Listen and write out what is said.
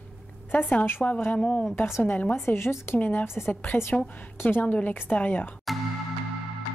Ça, c'est un choix vraiment personnel. Moi, c'est juste ce qui m'énerve, c'est cette pression qui vient de l'extérieur.